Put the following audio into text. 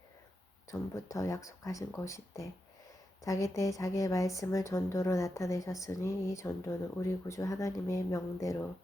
전부터 약속하신 것이되 자기 때에 자기의 말씀을 전도로 나타내셨으니 이 전도는 우리 구주 하나님의 명대로.